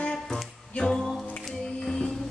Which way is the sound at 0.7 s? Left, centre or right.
Left.